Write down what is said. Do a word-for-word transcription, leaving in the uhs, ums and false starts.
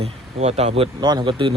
เพราะว่าตาเบิดนอนเขาก็ตื่น.